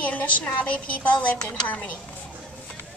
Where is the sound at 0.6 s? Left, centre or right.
Left.